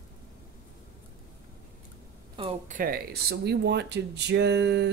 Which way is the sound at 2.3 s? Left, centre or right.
Right.